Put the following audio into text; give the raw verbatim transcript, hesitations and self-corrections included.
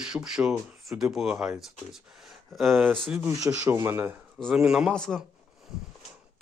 Щуп, що сюди полагається. Тобто, е, слідуюче, що в мене? Заміна масла.